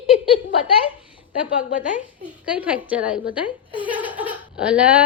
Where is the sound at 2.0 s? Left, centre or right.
Centre.